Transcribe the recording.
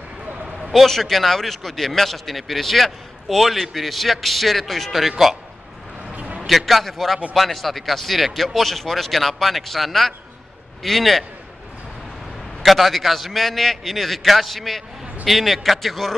Όσο και να βρίσκονται μέσα στην υπηρεσία, όλη η υπηρεσία ξέρει το ιστορικό. Και κάθε φορά που πάνε στα δικαστήρια και όσες φορές και να πάνε ξανά, είναι καταδικασμένοι, είναι δικάσιμοι, είναι κατηγορούμενοι.